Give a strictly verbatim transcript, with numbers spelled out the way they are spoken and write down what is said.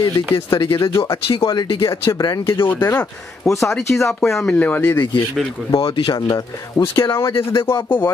ये देखिए इस तरीके से जो अच्छी क्वालिटी के अच्छे ब्रांड के जो होते हैं ना, वो सारी चीज़ आपको यहाँ मिलने वाली है। देखिए बिल्कुल। बहुत ही शानदार। उसके अलावा जैसे देखो आपको।